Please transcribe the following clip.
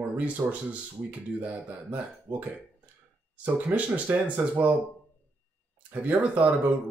Resources, we could do that, that, and that. Okay. So Commissioner Stanton says, well, have you ever thought about